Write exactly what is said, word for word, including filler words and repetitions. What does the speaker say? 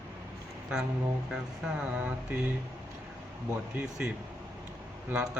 ตังโลกัสสาติ บทที่สิบ รัต